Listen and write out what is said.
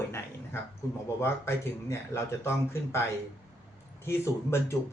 ไหนนะครับ คุณหมอบอกว่าไปถึงเนี่ยเราจะต้องขึ้นไป ที่ศูนย์บรรจุ